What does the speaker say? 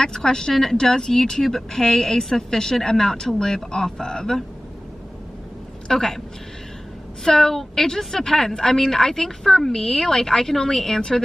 Next question, does YouTube pay a sufficient amount to live off of? Okay, so it just depends. I mean, I think for me, like, I can only answer